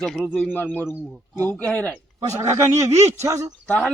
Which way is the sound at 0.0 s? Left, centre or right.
Centre.